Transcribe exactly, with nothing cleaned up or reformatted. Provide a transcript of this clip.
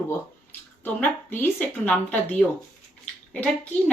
তোমরা প্লিজ একটু নামটা দিও, এটা কি।